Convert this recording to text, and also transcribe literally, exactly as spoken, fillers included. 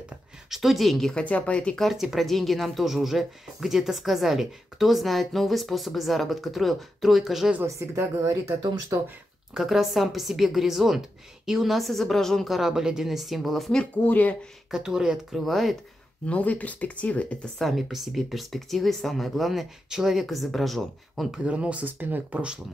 Что деньги? Хотя по этой карте про деньги нам тоже уже где-то сказали. Кто знает новые способы заработка. Тройка жезлов всегда говорит о том, что как раз сам по себе горизонт. И у нас изображен корабль, один из символов Меркурия, который открывает новые перспективы. Это сами по себе перспективы. И самое главное, человек изображен. Он повернулся спиной к прошлому.